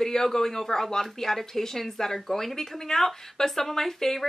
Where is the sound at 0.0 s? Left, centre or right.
Centre.